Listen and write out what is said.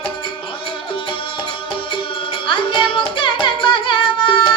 அங்கே முக்கணன் பகவான்.